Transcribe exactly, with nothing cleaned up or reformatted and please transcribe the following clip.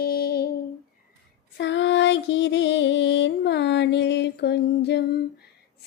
சாய்கிறேன் வானில் கொஞ்சம்.